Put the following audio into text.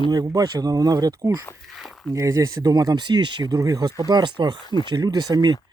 Ну, як ви бачите, вона в рядку ж. Здесь дома там сієш, чи в других господарствах, ну, чи люди самі.